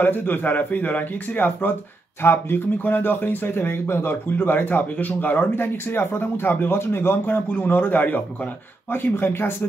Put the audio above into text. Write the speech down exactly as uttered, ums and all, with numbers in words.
حالت دو طرفه ای دارن که یک سری افراد تبلیغ می‌کنن داخل این سایت و یک مقدار پول رو برای تبلیغشون قرار می‌دن، یک سری افراد هم اون تبلیغات رو نگاه می‌کنن، پول اونها رو دریافت می‌کنن. ما که می‌خوایم کسب.